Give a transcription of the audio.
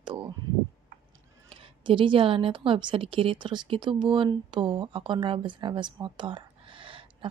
Tuh. Jadi jalannya tuh nggak bisa di kiri terus gitu bun. Tuh aku nerabas-nerabas motor. Nah,